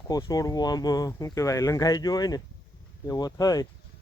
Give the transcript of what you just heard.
આખો છોડવો આમ શું કહેવાય, લંઘાઈ ગયો હોય ને એવો થઈ.